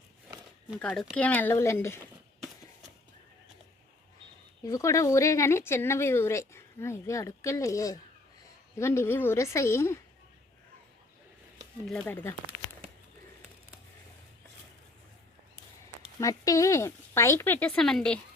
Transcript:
ఇంకా అడుక్కేం వెళ్ళవులేండి. ఇవి కూడా ఊరే కానీ చిన్నవి ఊరే. ఇవి అడుక్కెళ్ళయ్యే. ఇదిగోండి ఇవి ఊరేసాయి. ఇంట్లో పెడదాం. మట్టి పైకి పెట్టేసామండి.